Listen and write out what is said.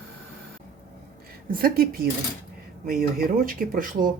Закипіли мої огірочки, пройшло.